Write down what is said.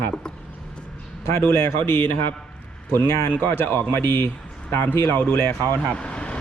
ครับ ถ้าดูแลเขาดีนะครับ ผลงานก็จะออกมาดีตามที่เราดูแลเขานะครับ